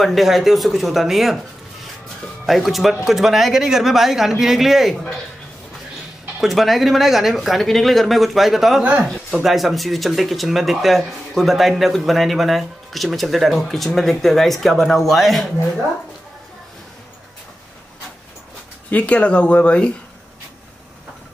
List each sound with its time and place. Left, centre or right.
0.0 s speech: centre
2.4 s speech: centre
6.4 s speech: centre
18.9 s speech: centre